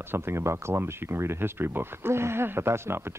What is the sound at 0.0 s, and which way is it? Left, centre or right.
Speech, right.